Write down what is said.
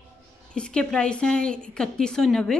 इसके प्राइस हैं 3190।